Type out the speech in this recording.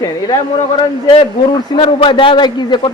এটা মনে করেন যে গরুর চিনার উপায় দেওয়া যায় কি যে।